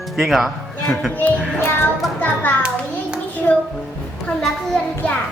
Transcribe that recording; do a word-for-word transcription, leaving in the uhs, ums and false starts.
จริงเหรอ ยังยิงยาวปากกระเป๋ายิงชุบความรักคืออะไรจ้ะ